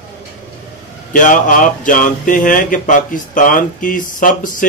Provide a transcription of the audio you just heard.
क्या आप जानते हैं कि पाकिस्तान की सबसे